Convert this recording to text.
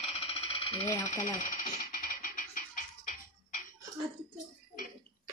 เอ้ยเอากันแล้ว